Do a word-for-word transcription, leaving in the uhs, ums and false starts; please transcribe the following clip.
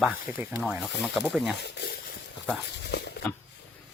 บ้างเล็กๆน้อยๆเนาะครับมันก็บ่เป็นหยัง ครับ